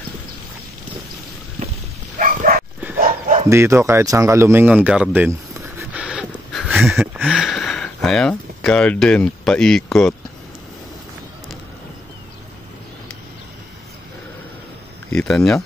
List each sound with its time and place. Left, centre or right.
2.1 s bow-wow: right
3.4 s speech: centre
15.0 s speech: centre